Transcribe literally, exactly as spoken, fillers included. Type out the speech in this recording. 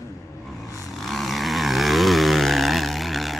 (no speech)